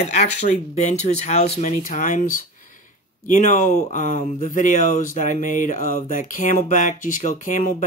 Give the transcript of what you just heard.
I've actually been to his house many times. You know, the videos that I made of that Camelback, G-Scale Camelback.